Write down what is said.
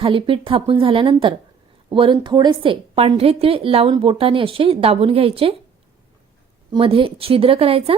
थालीपीठ थापून झाल्यानंतर वरून थोडेसे पांढरे तीळ लावून बोटाने असे दाबून घ्यायचे, मध्ये छिद्र करायचा.